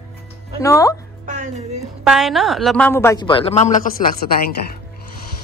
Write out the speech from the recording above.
No, पाएन। ल मामु बाँकी भयो। ल मामुलाई कस्तो लाग्छ त आयङ्का?